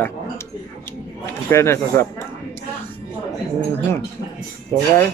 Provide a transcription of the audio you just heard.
In fairness, masarap. So guys,